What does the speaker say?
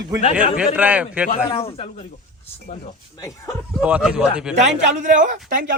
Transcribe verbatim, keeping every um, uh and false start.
ફેર ફેર try, ફેર try. ચાલુ કરી go. બંધ. હોથી જ હોથી ફેર. ટાઈમ ચાલુ જ રહે હો, ટાઈમ ચાલુ.